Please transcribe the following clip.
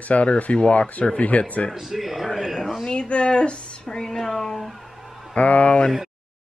Out or if he walks or if he hits it. I don't need this right now. Oh, and